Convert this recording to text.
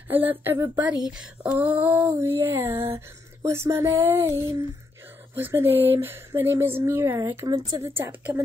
I love everybody. Oh yeah. What's my name? What's my name? My name is Mira. Coming to the top, coming.